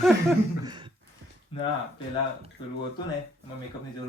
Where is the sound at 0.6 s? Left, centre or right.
Centre.